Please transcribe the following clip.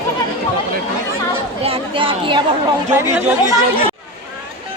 দেখ দেখ, কি আবার রং। যোগী যোগী যোগী।